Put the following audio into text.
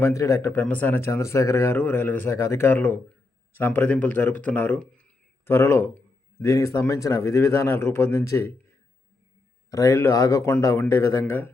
మంత్రి డాక్టర్ పెమ్మసాని చంద్రశేఖర్ గారు, రైల్వే శాఖ అధికారులు సంప్రదింపులు జరుపుతున్నారు. త్వరలో దీనికి సంబంధించిన విధి విధానాలు రూపొందించి రైళ్లు ఆగకుండా ఉండే విధంగా.